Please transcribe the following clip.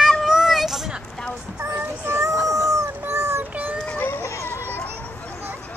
Probably not thousands, but I do see a lot of them.